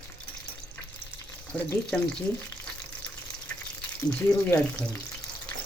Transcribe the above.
અડધી ચમચી જીરું એડ કરવું.